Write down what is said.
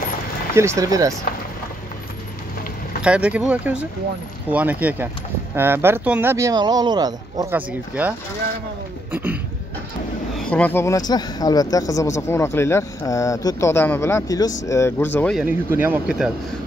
Kelishtirib berasiz. Qayerdagi bu aka o'zi? Quvoniki ekan. 1 tonna bemalol olaveradi orqasiga yukka. Hurmatli obunachilar, albatta qiziq bo'lsa qo'ng'iroq qilinglar. To'rtta odami bilan plyus грузовой, ya'ni yukini ham olib ketadi.